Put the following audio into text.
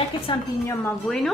Qué champiñón más bueno.